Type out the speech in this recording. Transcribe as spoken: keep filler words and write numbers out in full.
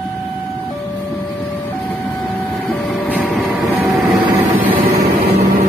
(no speech)